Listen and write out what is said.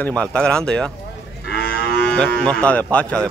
Animal está grande ya. No está de pacha, de